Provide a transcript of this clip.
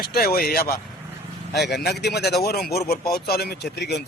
आहे होय या बा, आहे का नगदीमध्ये. आता वरून बरोबर पाऊस चालू आहे, मी छत्री घेऊन.